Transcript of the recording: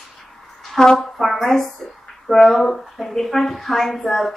Help farmers grow different kinds of